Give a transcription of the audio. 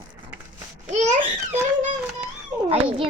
Ayıcı.